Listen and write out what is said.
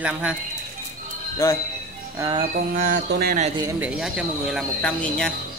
Ha. Rồi con tone này thì em để giá cho mọi người là 100.000 nha.